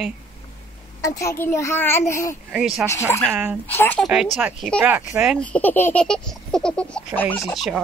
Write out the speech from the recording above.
I'm taking your hand. Are you taking my hand? I take you back then. Crazy child.